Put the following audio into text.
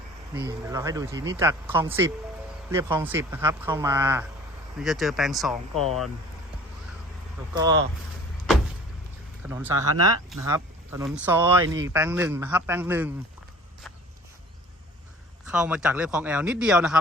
นี่เดี๋ยวเราให้ดูอีกทีนี่จากคลอง10เรียบคลอง10นะครับ เข้ามา นี่จะเจอแปลง2ก่อน แล้วก็ ถนนสาธารณะนะครับ ถนนซอยนี่แปลง1นะครับ แปลง1เข้ามาจากเรียบคลองแอลนิดเดียวนะครับ